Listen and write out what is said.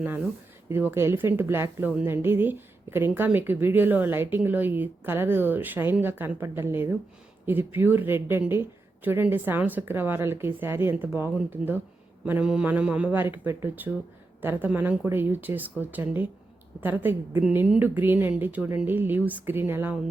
ఇది ఒక ఎలిఫెంట్ బ్లాక్లో ఉందండి. ఇది ఇక్కడ ఇంకా మీకు వీడియోలో లైటింగ్లో ఈ కలర్ షైన్గా కనపడడం లేదు. ఇది ప్యూర్ రెడ్ అండి. చూడండి, శ్రావణ శుక్రవారాలకి ఈ శారీ ఎంత బాగుంటుందో. మనం అమ్మవారికి పెట్టొచ్చు, తర్వాత మనం కూడా యూజ్ చేసుకోవచ్చు అండి. తర్వాత నిండు గ్రీన్ అండి. చూడండి, లీవ్స్ గ్రీన్ ఎలా ఉందో.